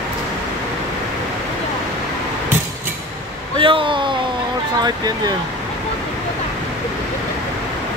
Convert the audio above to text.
哎呦，差一点点。